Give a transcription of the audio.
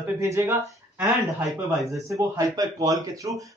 पे भेजेगा and hypervisor से वो हाइपर कॉल के थ्रू।